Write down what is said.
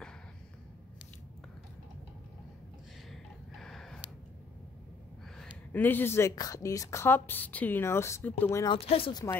And this is like these cups to, you know, scoop the wind. I'll test with my